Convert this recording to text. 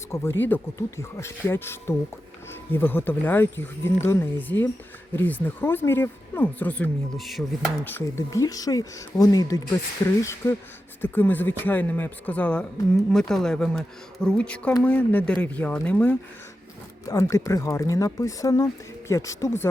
Сковорідок, отут їх аж 5 штук. І виготовляють їх в Індонезії різних розмірів. Ну, зрозуміло, що від меншої до більшої. Вони йдуть без кришки, з такими звичайними, я б сказала, металевими ручками, не дерев'яними. Антипригарні написано. 5 штук за